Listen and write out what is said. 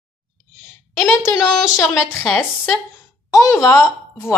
Et maintenant, chère maîtresse, on va voir.